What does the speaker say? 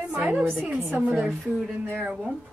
I might have seen some of their food in there at one